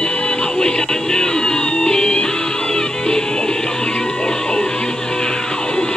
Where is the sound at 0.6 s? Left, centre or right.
Left.